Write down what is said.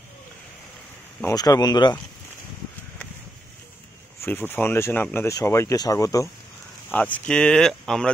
নমস্কার বন্ধুরা, free food ফাউন্ডেশনে আপনাদের সবাইকে স্বাগত। আজকে আমরা